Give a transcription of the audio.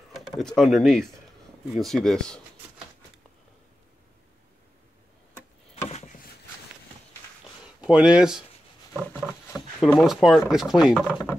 It's underneath. You can see this. Point is, for the most part, it's clean.